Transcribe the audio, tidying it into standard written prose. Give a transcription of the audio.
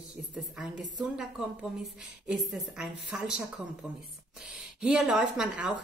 Ist es ein gesunder Kompromiss? Ist es ein falscher Kompromiss? Hier läuft man auch